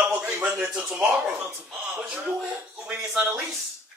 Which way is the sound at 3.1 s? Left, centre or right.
Centre.